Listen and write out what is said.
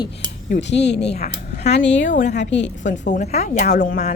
อยู่ที่นี่ค่ะ 5 นิ้วนะคะ พี่ส่วนสูงนะคะ ยาวลงมา